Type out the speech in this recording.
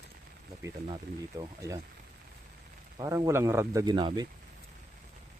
Lapitan natin dito. Ayan. Parang walang rod na ginamit.